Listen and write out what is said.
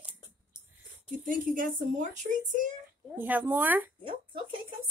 You think you got some more treats here? You have more? Yep. Okay, come.